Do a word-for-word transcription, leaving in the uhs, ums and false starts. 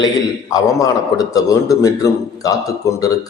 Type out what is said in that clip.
நிலையில் அவமானப்படுத்த வேண்டும் என்றும் காத்து கொண்டிருக்க.